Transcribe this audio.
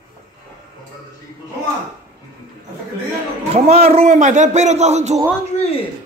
Come on, Ruben, my dad paid 1,200.